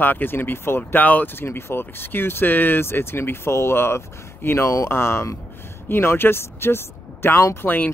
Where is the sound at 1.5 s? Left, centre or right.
Left.